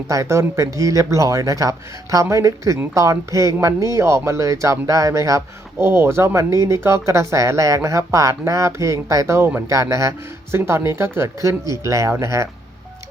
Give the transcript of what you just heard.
Title เป็นที่เรียบร้อยนะครับทำให้นึกถึงตอนเพลง Money ออกมาเลยจำได้ไหมครับ โอ้โห เจ้า Money นี่ก็กระแสแรงนะฮะปาดหน้าเพลง Title เหมือนกันนะฮะ ซึ่งตอนนี้ก็เกิดขึ้นอีกแล้วนะฮะ